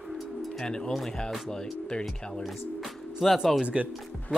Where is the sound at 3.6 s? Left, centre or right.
Right.